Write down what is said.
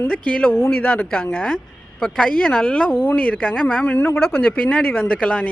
வந்து கீழே ஊனி தான் இருக்காங்க. இப்போ கையை நல்லா ஊனி இருக்காங்க. மேம் இன்னும் கூட கொஞ்சம் பின்னாடி வந்துக்கலாம்.